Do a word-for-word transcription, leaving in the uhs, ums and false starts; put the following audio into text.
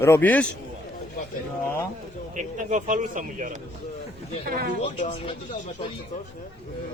Robisz? No. Pięknego falusa mu dziara.